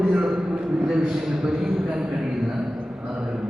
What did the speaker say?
വിവിധ വിഷയങ്ങൾ പരിഹരിക്കാൻ കഴിയുന്ന ആളുകളുണ്ട്.